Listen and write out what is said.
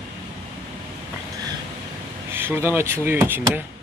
Şuradan açılıyor içinde.